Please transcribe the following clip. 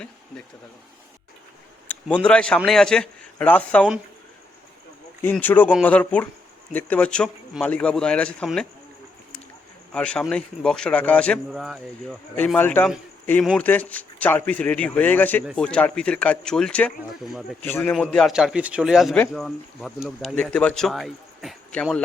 দেখতে থাকো বন্ধুরা, এই সামনেই আছে রাজ সাউন্ড ইনছুড়ো গঙ্গাধরপুর, দেখতে পাচ্ছ মালিকবাবু দাঁড়িয়ে আছে সামনে, আর সামনেই বক্সটা রাখা আছে। এই মালটা এই মুহূর্তে 4 পিস রেডি হয়ে গেছে ও 4 পিসের কাজ চলছে, কিছুদিনের মধ্যে আর 4 পিস চলে আসবে। দেখতে পাচ্ছ কেমন।